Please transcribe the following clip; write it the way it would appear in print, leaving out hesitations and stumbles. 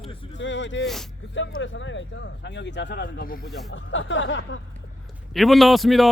승현이 화이팅. 극장골에 사나이가 있잖아. 상혁이 자살하는 거 한번 보자. 1분 남았습니다.